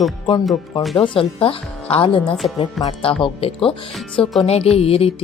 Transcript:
ರುಬ್ಕೊಂಡು ರುಬ್ಕೊಂಡು ಸ್ವಲ್ಪ ಹಾಲನ್ನು ಸಪ್ರೇಟ್ ಮಾಡ್ತಾ ಹೋಗಬೇಕು. ಸೊ ಕೊನೆಗೆ ಈ ರೀತಿ.